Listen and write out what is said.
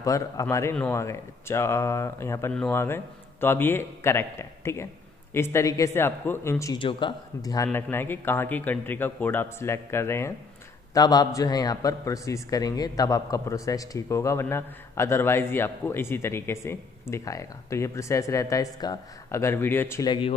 पर हमारे 9 आ गए, यहाँ पर 9 आ गए, तो अब ये करेक्ट है, ठीक है। इस तरीके से आपको इन चीज़ों का ध्यान रखना है कि कहाँ की कंट्री का कोड आप सिलेक्ट कर रहे हैं, तब आप जो है यहाँ पर प्रोसेस करेंगे, तब आपका प्रोसेस ठीक होगा, वरना अदरवाइज़ ये आपको इसी तरीके से दिखाएगा। तो ये प्रोसेस रहता है इसका। अगर वीडियो अच्छी लगी हो।